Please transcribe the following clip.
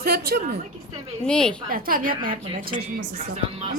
Yapacağım mı? Ne? Ya tamam, yapma yapma, ben çalışma masası yaptım. Ama